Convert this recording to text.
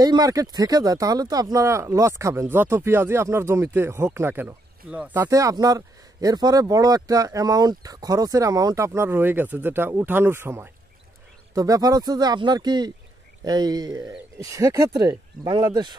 এই মার্কেট থেকে যায় তাহলে তো আপনারা লস খাবেন, যত পেঁয়াজই আপনার জমিতে হোক না কেন। তাতে আপনার এরপরে বড় একটা অ্যামাউন্ট, খরচের অ্যামাউন্ট আপনার রয়ে গেছে যেটা উঠানোর সময়। তো ব্যাপার হচ্ছে যে আপনার কি এই সেক্ষেত্রে বাংলাদেশ